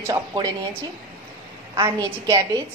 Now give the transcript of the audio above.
Chop করে নিয়েছি। আর নিয়েছি ক্যাবেজ।